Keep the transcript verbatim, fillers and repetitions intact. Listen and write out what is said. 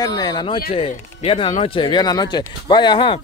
Viernes en la noche, viernes en la noche, viernes en la noche. Vaya, ajá.